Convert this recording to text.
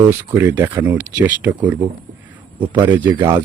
Close করে দেখানোর চেষ্টা করব। ওপারে যে গাছ।